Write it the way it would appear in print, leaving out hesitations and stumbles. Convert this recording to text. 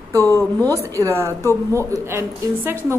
तो and insects में।